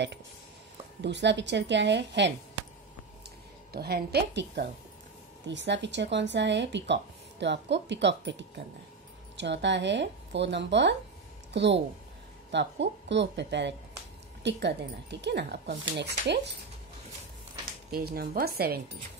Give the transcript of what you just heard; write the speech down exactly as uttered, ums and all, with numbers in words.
दूसरा पिक्चर क्या है? हैन, तो हैन पे टिक करो। तीसरा पिक्चर कौन सा है? पिकॉक, तो आपको पिकॉक पे टिक करना है। चौथा है four number crow, तो आपको क्रो पे पैरेट टिक कर देना है, ठीक है ना। अब come to next page, page number seventy.